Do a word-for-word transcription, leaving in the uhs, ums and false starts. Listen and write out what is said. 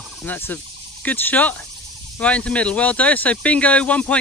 And that's a good shot right into the middle. Well done. So bingo, one point.